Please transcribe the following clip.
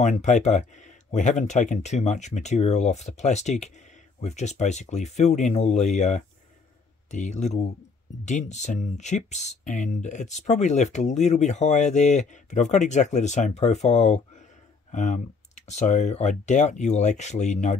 Paper, we haven't taken too much material off the plastic. We've just basically filled in all the little dints and chips, and it's probably left a little bit higher there, but I've got exactly the same profile, so I doubt you will actually